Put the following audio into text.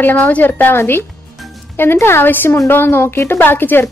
കടലമാവ് ചേർത്താൽ മതി. എന്നിട്ട് ആവശ്യമുണ്ടോ എന്ന് നോക്കിയിട്ട് ബാക്കി ചേർത്താൽ.